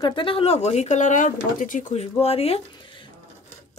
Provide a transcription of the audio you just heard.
करते हैं ना हलवा, वही कलर आया और बहुत ही अच्छी खुशबू आ रही है।